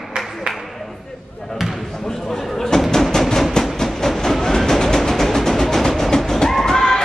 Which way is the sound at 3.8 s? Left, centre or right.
Centre.